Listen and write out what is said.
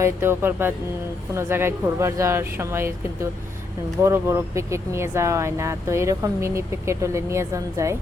হয়তো করবা কোনো জায়গায় ঘুরবার যাওয়ার সময় কিন্তু বড় বড় প্যাকেট নিয়ে যাওয়া হয় না, তো এরকম মিনি প্যাকেট হলে নিয়ে যান যায়।